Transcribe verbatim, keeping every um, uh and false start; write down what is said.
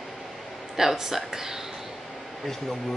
That would suck. It's no good.